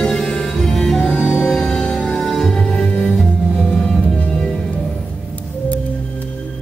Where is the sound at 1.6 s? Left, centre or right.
Centre.